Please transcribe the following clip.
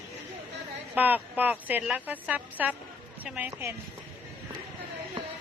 ปอกปอกเสร็จแล้วก็ซับซับใช่ไหมเพน